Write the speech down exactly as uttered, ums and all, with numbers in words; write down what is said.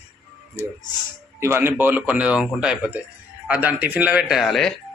ఇదిగో. ఇవన్నీ బౌల్ కొన్ని తోముకుంటే అయిపోతాయి. అది దాన్ని టిఫిన్లో పెట్టేయాలి.